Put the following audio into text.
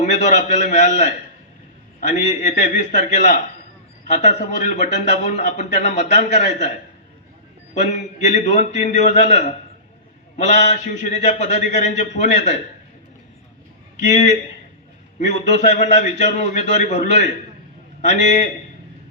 उमेदवार आपल्याला मिळालेला आहे आणि येत्या 20 तारखेला हातासमोरील बटन दाबून आपण त्यांना मतदान करायचं आहे. पण गेली 2-3 दिवस झालं मला शिवसेनेच्या पदाधिकाऱ्यांचे फोन येत आहेत की मी उद्धव साहेबांना विचारून उमेदवारी भरलोय आणि.